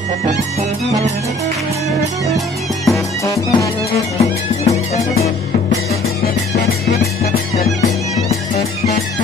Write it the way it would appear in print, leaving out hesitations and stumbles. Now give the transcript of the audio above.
(no speech)